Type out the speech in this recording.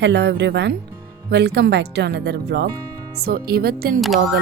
Hello everyone, welcome back to another vlog. So ಇವತ್ತಿನ ವ್ಲಾಗಲ್ಲಿ